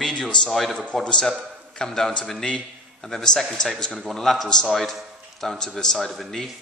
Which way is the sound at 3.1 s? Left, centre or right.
Centre.